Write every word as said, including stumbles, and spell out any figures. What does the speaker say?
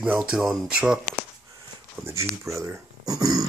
Mounted on the truck, on the Jeep rather.